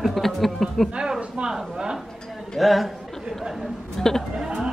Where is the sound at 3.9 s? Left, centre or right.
Centre.